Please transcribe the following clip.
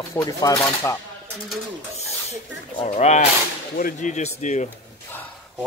45 on top. All right, what did you just do?